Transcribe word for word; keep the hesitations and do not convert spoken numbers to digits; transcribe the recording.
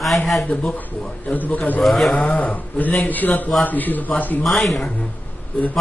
I had the book for. That was the book I was going to give her. Wow. It was an, she loved philosophy. She was a philosophy minor Mm-hmm. with a.